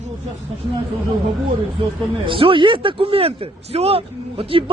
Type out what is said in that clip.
Сейчас начинаются уже уговоры и все остальное. Все, есть документы. Все. Вот.